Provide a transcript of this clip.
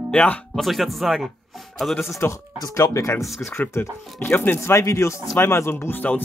Ja, was soll ich dazu sagen? Also das ist doch, das glaubt mir keiner, das ist gescriptet. Ich öffne in zwei Videos zweimal so einen Booster und